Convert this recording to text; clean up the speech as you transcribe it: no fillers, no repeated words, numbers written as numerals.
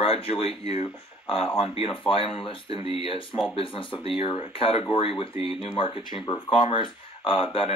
Congratulate you on being a finalist in the Small Business of the Year category with the Newmarket Chamber of Commerce. That